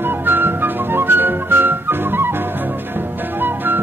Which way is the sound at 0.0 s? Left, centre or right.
Right.